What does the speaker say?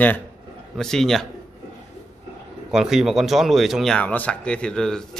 Nha, Messi nhỉ. Còn khi mà con chó nuôi ở trong nhà mà nó sạch thì.